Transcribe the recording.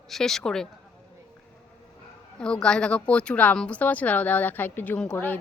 শেষ করে। ও গাছে দেখো প্রচুর আম, বুঝতে পারছো? দাঁড়াও দাঁড়াও দেখা একটু জুম করে। এই।